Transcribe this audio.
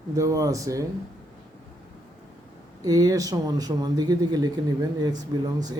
দেওয়া আছে এ সমান সমান, দিকে দিকে লিখে নেবেন, এক্স বিলংস।